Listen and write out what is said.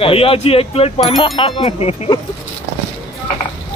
भैया जी, एक प्लेट पानी.